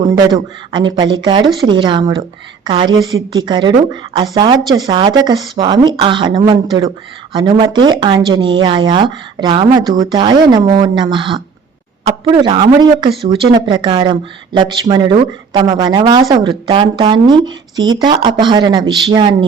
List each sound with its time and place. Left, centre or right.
0.7 s speech: centre